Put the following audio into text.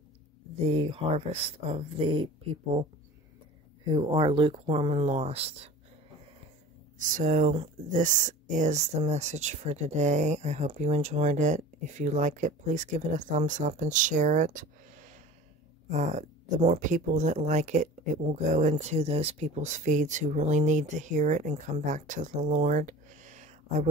the harvest of the people who are lukewarm and lost. So this is the message for today. I hope you enjoyed it. If you liked it, please give it a thumbs up and share it. The more people that like it, it will go into those people's feeds who really need to hear it and come back to the Lord. I